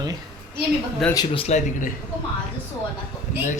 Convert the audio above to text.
ये मी बघ. दक्ष रुसलाय तिकडे. माझं सोना तो. दक्ष.